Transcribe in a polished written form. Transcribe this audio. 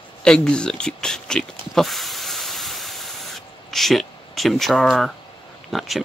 Exeggcute, Jigglypuff, Chimchar, not Chim.